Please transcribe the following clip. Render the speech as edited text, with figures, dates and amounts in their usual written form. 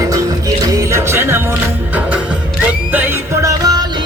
నింగి నేల క్షణమును పొద్దై పొడవాలి.